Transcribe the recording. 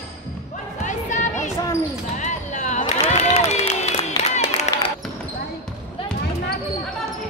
Vai, Sami! Vai, Sami! Bella! Vai! Vai, Mati!